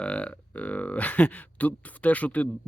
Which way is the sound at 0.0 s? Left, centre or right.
Left.